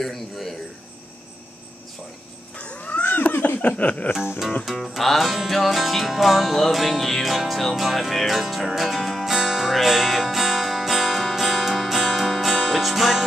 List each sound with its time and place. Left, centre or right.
0.0 s music: centre
2.5 s cat: left
3.3 s a sound: left
3.6 s music: left
4.7 s music: centre